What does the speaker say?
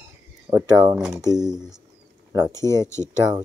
Ua rau nws nti los thiaj tsis raug.